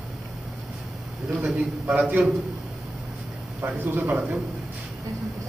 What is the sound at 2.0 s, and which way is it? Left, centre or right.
Speech, right.